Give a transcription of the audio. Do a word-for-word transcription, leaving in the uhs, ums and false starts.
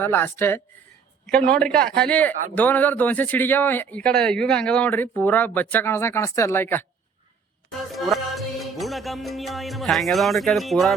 ಲಾಸ್ಟೇ. ಈ ಕಡೆ ನೋಡ್ರಿ, ಖಾಲಿ ದೋನ್ ಹಜಾರ್ ದೋನ್ಸೆ ಸಿಡಿಗೆ. ಈ ಕಡೆ ಇವು ಹೆಂಗದ ನೋಡ್ರಿ, ಪೂರಾ ಬಚ್ಚ ಕಾಣಸ್ದಂಗ ಕಾಣಿಸ್ತಾ ಎಲ್ಲ. ಈಗ ಪೂರಾ ಹೆಂಗದ ನೋಡ್ರಿ ಈ ಕಡೆ ಪೂರಾ.